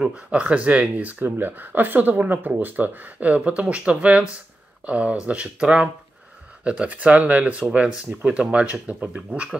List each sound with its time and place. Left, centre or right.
0.0 s speech: centre